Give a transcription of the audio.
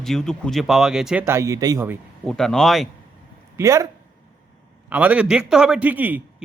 যেহেতু খুঁজে পাওয়া গেছে তাই এটাই হবে, ওটা নয়। ক্লিয়ার? আমাদেরকে দেখতে হবে ঠিকই।